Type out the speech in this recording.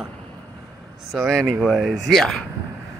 So anyways, yeah.